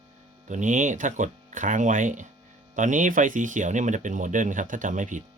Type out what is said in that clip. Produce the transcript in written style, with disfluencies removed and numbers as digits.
ตัวนี้ถ้ากดค้างไว้ ตอนนี้ไฟสีเขียวเนี่ยมันจะเป็น modern ครับ ถ้าจำไม่ผิด